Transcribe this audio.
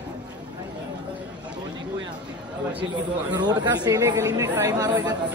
Road का cell है गली में, ट्राई मारो इधर।